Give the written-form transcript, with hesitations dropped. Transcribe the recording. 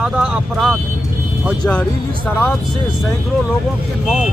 अपराध और जहरीली शराब से सैकड़ों लोगों की मौत।